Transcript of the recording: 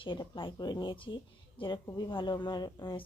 Shade apply করে নিয়েছি, যেটা খুবই ভালো আমার।